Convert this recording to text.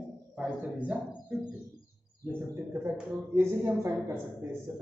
5 3 ज़ा 15। ये 15 का फैक्टर हो, इजीली हम फाइंड कर सकते हैं इससे।